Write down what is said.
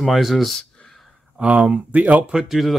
Maximizes the output due to the